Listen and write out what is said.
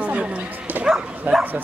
Ça.